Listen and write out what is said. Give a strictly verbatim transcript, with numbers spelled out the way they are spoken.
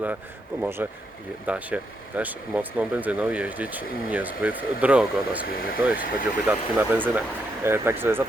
bo może da się też mocną benzyną jeździć niezbyt drogo, nazwijmy to, jeśli chodzi o wydatki na benzynę. E, Także zapraszam.